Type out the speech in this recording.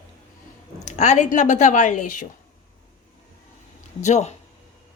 આ રીતના બધા વાળ લઈશું. જો.